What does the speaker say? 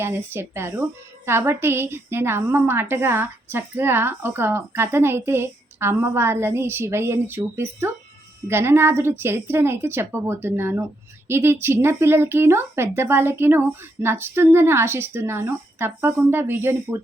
అనేసి చెప్పారు. కాబట్టి నేను అమ్మ మాటగా చక్కగా ఒక కథనైతే అమ్మవార్లని శివయ్యని చూపిస్తూ గణనాథుడి చరిత్రనైతే చెప్పబోతున్నాను. ఇది చిన్నపిల్లలకిను పెద్దవాళ్ళకిను నచ్చుతుందని ఆశిస్తున్నాను. తప్పకుండా వీడియోని పూర్తి.